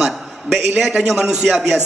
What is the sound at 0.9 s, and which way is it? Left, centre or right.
Speech, centre.